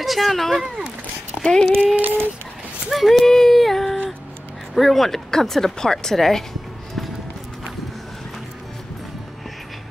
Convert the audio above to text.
Channel. There's Rhea. Rhea wanted to come to the park today.